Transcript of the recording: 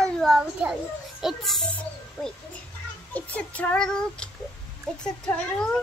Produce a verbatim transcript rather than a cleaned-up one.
You, I will tell you. It's wait. It's a turtle. It's a turtle.